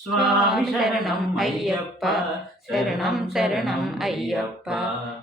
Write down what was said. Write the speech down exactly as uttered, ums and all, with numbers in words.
స్వామి శరణం అయ్యప్ప, శరణం శరణం అయ్యప్ప.